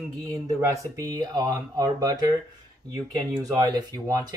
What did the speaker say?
Ghee in the recipe or butter. You can use oil if you want to.